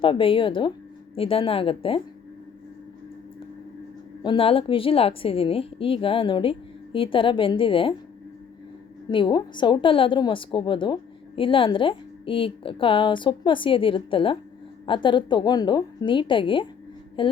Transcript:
ಬೇಯೋದು ನಿಧಾನ ಆಗುತ್ತೆ. ಒಂದು 4 ವಿಜಿಲ್ ಹಾಕ್ಸಿದ್ದೀನಿ. ಈಗ ನೋಡಿ ಈ ಥರ ಬೆಂದಿದೆ. ನೀವು ಸೌಟಲ್ಲಾದರೂ ಮಸ್ಕೋಬೋದು, ಇಲ್ಲಾಂದರೆ ಈ ಸೊಪ್ಪು ಮಸಿಯೋದಿರುತ್ತಲ್ಲ ಆ ಥರದ್ದು ತೊಗೊಂಡು ನೀಟಾಗಿ ಎಲ್ಲ.